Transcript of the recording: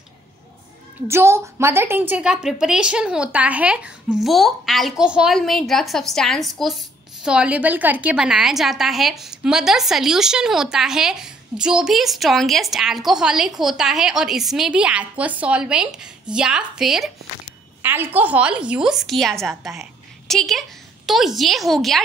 जो mother tincture का preparation होता है वो अल्कोहल में ड्रग सब्सटेंस को सॉल्युबल करके बनाया जाता है। मदर सोल्यूशन होता है जो भी स्ट्रॉन्गेस्ट अल्कोहलिक होता है और इसमें भी एक्वस सॉल्वेंट या फिर अल्कोहल यूज़ किया जाता है। ठीक है, तो ये हो गया।